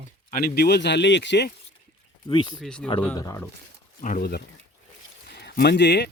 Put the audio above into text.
आणि दिवस झाले 120. 20 दिवस, आडवं धरा, आडवं आडवं धरा. म्हणजे.